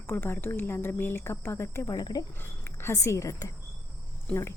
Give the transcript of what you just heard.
ಮಾಡ್ಕೊಳ್ಬಾರ್ದು, ಇಲ್ಲಾಂದರೆ ಮೇಲೆ ಕಪ್ಪಾಗತ್ತೆ, ಒಳಗಡೆ ಹಸಿ ಇರುತ್ತೆ ನೋಡಿ.